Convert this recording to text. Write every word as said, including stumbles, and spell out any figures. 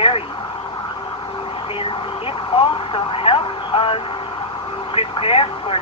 Since it also helps us prepare for.